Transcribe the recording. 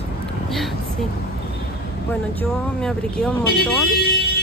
Sí. Bueno, yo me abrigué un montón.